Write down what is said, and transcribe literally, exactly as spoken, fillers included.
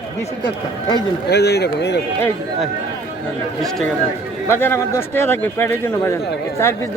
দিছি তো একটা। এই জন্য। এই যে এইরকম এইরকম। এই যে, এই, বিশ টাকা। বাজার আমার দশ টাকা থাকবে প্যাডের জন্য বাজার চার পিস।